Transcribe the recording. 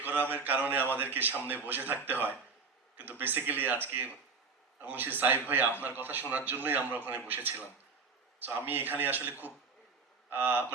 ডেকোরামের কারণে আমাদেরকে সামনে বসে থাকতে হয়, কিন্তু বেসিক্যালি আজকে মুন্সি সাইফ ভাই আপনার কথা শোনার জন্যই আমরা ওখানে বসেছিলাম। তো আমি এখানে আসলে খুব